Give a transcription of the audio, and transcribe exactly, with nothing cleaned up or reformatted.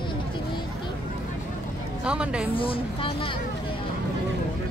Naman day moon. Tama.